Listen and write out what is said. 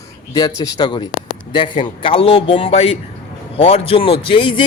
দেওয়ার চেষ্টা করি। দেখেন কালো বোম্বাই হওয়ার জন্য যেই যেই